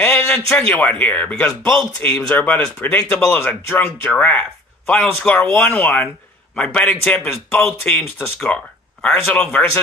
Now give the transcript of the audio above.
It's a tricky one here because both teams are about as predictable as a drunk giraffe. Final score 1-1. My betting tip is both teams to score. Arsenal versus